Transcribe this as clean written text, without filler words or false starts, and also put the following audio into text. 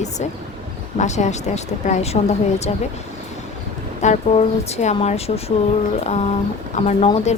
বাসায় আসতে আসতে প্রায় সন্ধ্যা হয়ে যাবে। তারপর হচ্ছে আমার শ্বশুর আমার ননদের।